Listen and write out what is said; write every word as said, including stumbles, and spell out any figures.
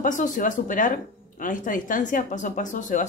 A paso se va a superar a esta distancia, paso a paso se va a